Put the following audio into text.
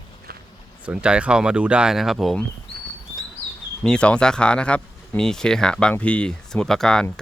สนใจเข้ามาดูได้นะครับผม มี 2 สาขานะครับ มีเคหะบางพลีสมุทรปราการ